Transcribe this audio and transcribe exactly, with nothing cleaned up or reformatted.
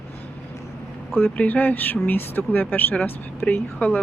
Коли приїжджаєш в місто, коли я перший раз приїхала.